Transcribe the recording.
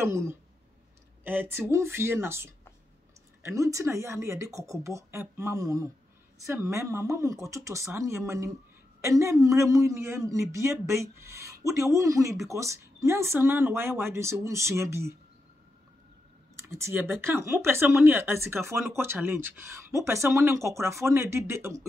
Mu no, ɛte wo mfie na so. Ɛno nti na yɛ a na yɛde kɔkɔbɔ ma mo no sɛ mmarima ma mo nkɔtotɔ saa nneɛma nim. Ɛnɛ mmerɛ mu ne bie bɛyi wo deɛ wonhuni because nyansa no na wayɛ w'adwene sɛ wonsua bie. Nti yɛbɛka, mopɛ sɛ mo ne asikafoɔ no kɔ challenge, mopɛ sɛ mo ne nkɔkorafoɔ no adi.